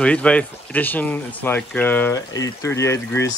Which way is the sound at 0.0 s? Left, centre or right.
Centre.